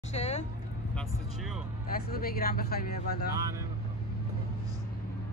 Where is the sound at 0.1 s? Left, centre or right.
Centre.